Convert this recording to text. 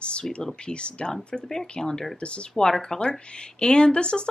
Sweet little piece done for the bear calendar. This is watercolor, and this is the